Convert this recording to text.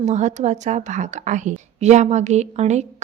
महत्त्वाचा भाग आहे. यामागे अनेक.